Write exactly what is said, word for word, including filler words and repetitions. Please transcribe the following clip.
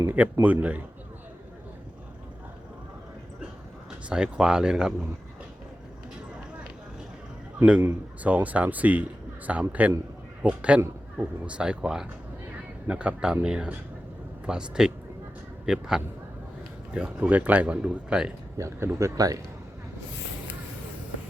F หมื่นเลย สายขวาเลยนะครับ หนึ่งสองสามสี่สามแท่นหกแท่น โอ้โห สายขวา นะครับ ตามนี้นะ ฟาสติก F พัน เดี๋ยวดูใกล้ๆก่อน ดูใกล้ๆอยากจะดูใกล้ๆ